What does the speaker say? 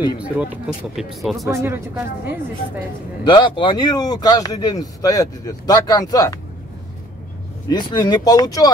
Түсіріп отырып қой, сол қиып тастап. Вы планируете каждый день здесь стоять или? Да, планирую каждый день стоять здесь до конца. Если не получу.